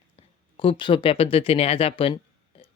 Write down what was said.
खूप सोप्या पद्धतीने आज आपण.